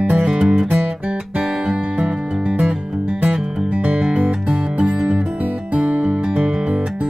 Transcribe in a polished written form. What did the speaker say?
(no speech)